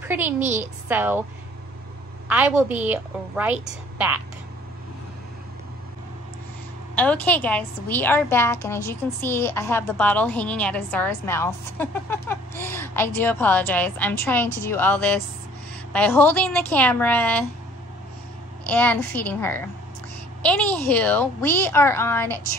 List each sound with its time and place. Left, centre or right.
0.0 s a woman's voice: centre
2.2 s a woman's voice: centre
7.0 s a woman's voice: centre
18.7 s a woman's voice: centre